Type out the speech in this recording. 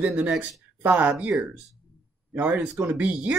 the next 5 years. All right, it's going to be years.